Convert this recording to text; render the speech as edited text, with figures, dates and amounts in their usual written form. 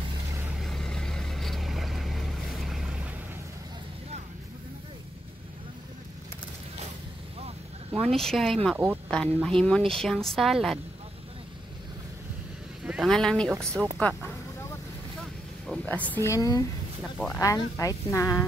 Mo ni siya ay mautan, mahimo ni siyang salad. Butangan lang ni og suka ug asin, lapuan, pait na.